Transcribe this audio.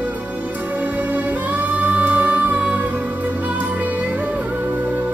Mad about you.